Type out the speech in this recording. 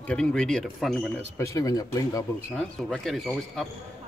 Getting ready at the front, especially when you're playing doubles. Huh? So racket is always up.